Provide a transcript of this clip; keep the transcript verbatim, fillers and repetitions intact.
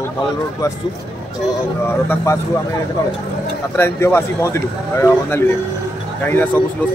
Mall ରୋଡ଼କୁ ଆସିଛୁ। ତ ରୋହତାଙ୍ଗ ପାସ୍ରୁ ଆମେ କେତେବେଳେ ସାତଟା ଏମିତି ହେବ ଆସିକି ପହଞ୍ଚିଲୁ ମନାଲିରେ, କାହିଁକିନା ସବୁ ସ୍ଲୋ।